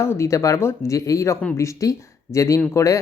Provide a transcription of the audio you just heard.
দিতে পারবো যে এই রকম বৃষ্টি যেদিন করে।